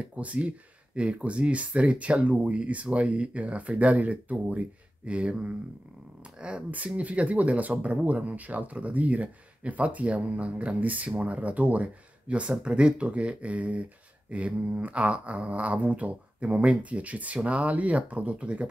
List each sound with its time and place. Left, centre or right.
0.0 s speech: right